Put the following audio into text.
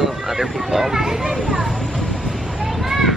Other people.